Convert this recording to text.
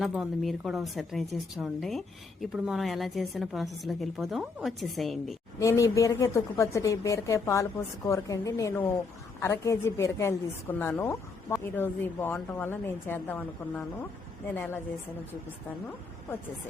బాగుంది. మీరు కూడా ఒకసారి ట్రై చేసి చూడండి. ఇప్పుడు మనం ఎలా చేసిన ప్రాసెస్లోకి వెళ్ళిపోదాం, వచ్చేసేయండి. నేను ఈ బీరకాయ తొక్కు పచ్చడి, బీరకాయ పాలు పోసి కూరకండి. నేను అర కేజీ బీరకాయలు తీసుకున్నాను. ఈరోజు ఈ బాగుండటం వల్ల నేను చేద్దాం అనుకున్నాను. నేను ఎలా చేశానో చూపిస్తాను, వచ్చేసి.